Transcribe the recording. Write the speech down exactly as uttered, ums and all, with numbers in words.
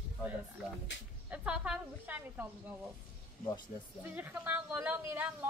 ها دست درد. تا هم گوشم می‌تونم بگم. باش دست درد. دیگه خمم بالا می‌رم.